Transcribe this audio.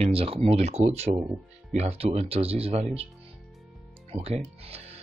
In the model code, so you have to enter these values. Okay.